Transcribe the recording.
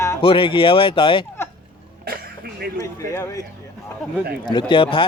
พูดให้เคลียร์ไว้ต่อย เดี๋ยวเจอพระ